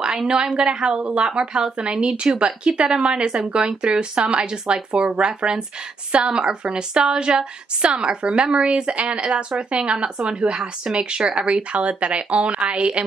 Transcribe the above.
I know I'm gonna have a lot more palettes than I need to, but keep that in mind as I'm going through. Some I just like for reference, some are for nostalgia, some are for memories, and that sort of thing. I'm not someone who has to make sure every palette that I own I am